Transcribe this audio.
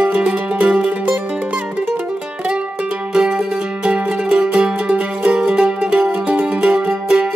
(no speech)